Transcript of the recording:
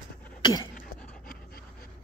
Get it.